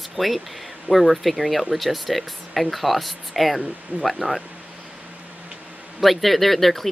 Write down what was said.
Point where we're figuring out logistics and costs and whatnot. Like they're cleaning.